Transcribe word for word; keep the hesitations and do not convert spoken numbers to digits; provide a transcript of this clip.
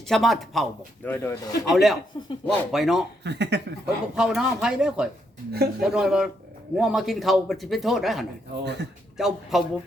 สามารถเผาบ่ โดยโดยโดย เอาแล้วเว้าไปเนาะข่อยบ่เผาน้าไผเด้อข่อย แล้วหน่อยว่างัวมากินข้าวมันสิเป็นโทษได้หั่นน่ะ โทษ เจ้าเผาบ่